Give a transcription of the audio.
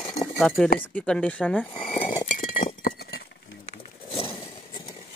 काफ़ी risky condition है।